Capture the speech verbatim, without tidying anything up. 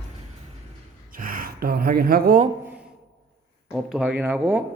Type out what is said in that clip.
자, up down 확인하고 up도 확인하고.